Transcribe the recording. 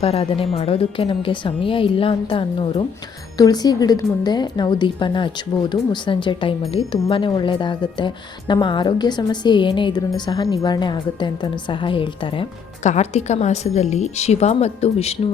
ದೀಪಾರಾಧನೆ ಮಾಡೋದಕ್ಕೆ ನಮಗೆ ಸಮಯ ಇಲ್ಲ ಅಂತ ಅನ್ನೋರು ತುಳಸಿ ಗಿಡದ ಮುಂದೆ ನಾವು ದೀಪನ ಹಚ್ಬೋದು ಮುಸ್ಸಂಜೆ ಟೈಮಲ್ಲಿ. ತುಂಬಾ ಒಳ್ಳೆಯದಾಗುತ್ತೆ. ನಮ್ಮ ಆರೋಗ್ಯ ಸಮಸ್ಯೆ ಏನೇ ಇದ್ರೂ ಸಹ ನಿವಾರಣೆ ಆಗುತ್ತೆ ಅಂತಲೂ ಸಹ ಹೇಳ್ತಾರೆ. ಕಾರ್ತಿಕ ಮಾಸದಲ್ಲಿ ಶಿವ ಮತ್ತು ವಿಷ್ಣು.